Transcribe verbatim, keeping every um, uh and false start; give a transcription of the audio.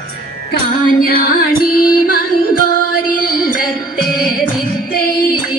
Kanjani മങ്കോരില്ലത്തെ.